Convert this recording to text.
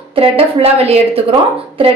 த்ரெட்டை ஃபுல்லாக வெளியே எடுத்துக்கிறோம்.